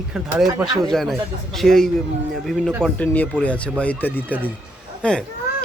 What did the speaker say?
শিক্ষার ধারে পাশেও যায় নাই, সেই বিভিন্ন কন্টেন্ট নিয়ে পড়ে আছে বা ইত্যাদি ইত্যাদি। হ্যাঁ।